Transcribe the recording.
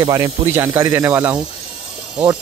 के बारे में पूरी जानकारी देने वाला हूँ। और।